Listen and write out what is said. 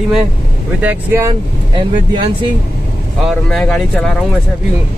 में with X Gyan and with Dhyansi, और मैं गाड़ी चला रहा हूँ। वैसे अभी।